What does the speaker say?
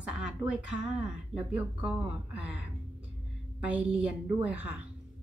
สะอาดด้วยค่ะ แล้วเปรี้ยวก็ ไปเรียนด้วยค่ะ